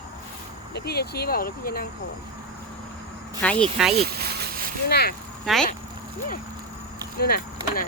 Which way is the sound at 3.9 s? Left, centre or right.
Right.